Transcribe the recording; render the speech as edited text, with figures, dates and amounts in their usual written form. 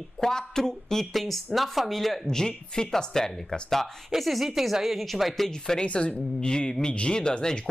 Quatro itens na família de fitas térmicas, tá? Esses itens aí a gente vai ter diferenças de medidas, né, de